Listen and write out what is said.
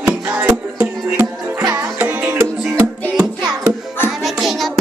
I'm a king without a crown, and losing a big town. I'm a king of.